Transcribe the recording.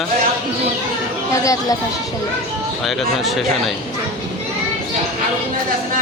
জি, এক লেখা শেষ হলো। এক শেষ হয় নাই।